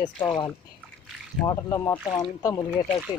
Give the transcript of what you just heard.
చేసుకోవాలి. వాటర్లో మొత్తం అంతా మునిగేటట్టు.